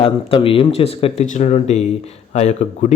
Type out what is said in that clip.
అంత వ్యయం చేసి కట్టించినటువంటి ఆ యొక్క గుడి.